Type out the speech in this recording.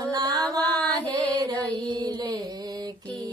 नावा हेरैले। की।